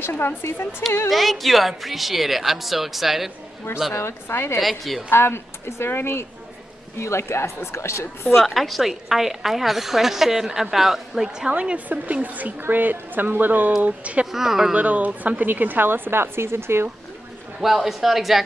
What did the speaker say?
On season 2. Thank you. I appreciate it. I'm so excited. Love We're so excited. Thank you. Is there any, you like to ask this question? Well, actually, I have a question about like telling us something secret, some little tip or little something you can tell us about season 2. Well, it's not exactly.